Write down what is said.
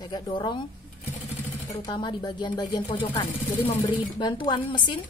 Agak dorong, terutama di bagian-bagian pojokan. Jadi memberi bantuan mesin.